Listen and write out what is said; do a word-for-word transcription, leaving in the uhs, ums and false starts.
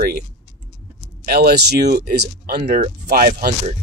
L S U is under five hundred.